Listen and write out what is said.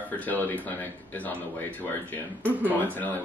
Fertility clinic is on the way to our gym. Coincidentally,